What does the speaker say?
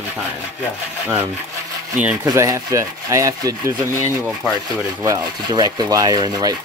Time. Yeah. And because I have to, there's a manual part to it as well, to direct the wire in the right